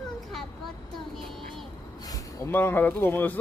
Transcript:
잡았더니. 엄마랑 가다 또 넘어졌어?